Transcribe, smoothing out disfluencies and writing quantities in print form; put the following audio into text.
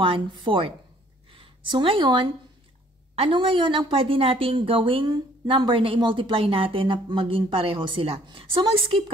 1/4. So ngayon, ano ngayon ang pwede nating gawing number na i-multiply natin na maging pareho sila? So mag-skip